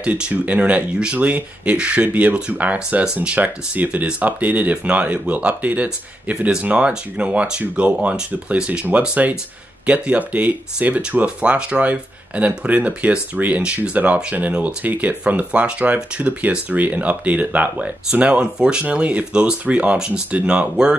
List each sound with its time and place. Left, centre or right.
0.0 s speech: right